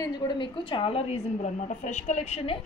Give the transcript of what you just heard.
Range కూడా మీకు చాలా రీజనబుల్ అనమాట. ఫ్రెష్ కలెక్షనే.